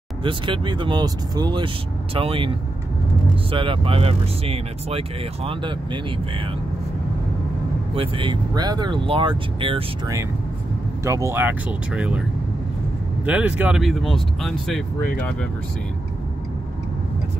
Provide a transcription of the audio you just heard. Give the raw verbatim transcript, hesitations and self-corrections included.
This could be the most foolish towing setup I've ever seen. It's like a Honda minivan with a rather large Airstream double axle trailer. That has got to be the most unsafe rig I've ever seen. That's a